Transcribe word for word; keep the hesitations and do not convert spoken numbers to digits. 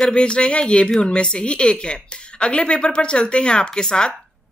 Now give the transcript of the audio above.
भेज रहे हैं, ये भी उनमें से ही एक है। अगले पेपर पर चलते हैं आपके साथ।